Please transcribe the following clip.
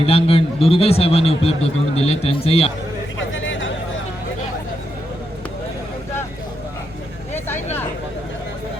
क्रीडांगण दुर्गे साहेबांनी उपलब्ध करून दिले, त्यांचंही.